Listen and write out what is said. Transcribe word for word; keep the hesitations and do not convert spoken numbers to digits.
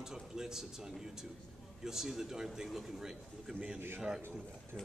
Montauk Blitz, it's on YouTube. You'll see the darn thing looking right, looking me in the eye. Sharks do that too.